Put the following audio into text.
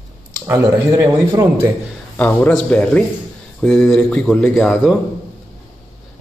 Allora, ci troviamo di fronte a un Raspberry, potete vedere qui collegato.